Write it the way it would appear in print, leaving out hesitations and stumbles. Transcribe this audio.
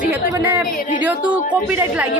যিহেতু মানে ভিডিঅ'টো কপিৰাইট লাগি।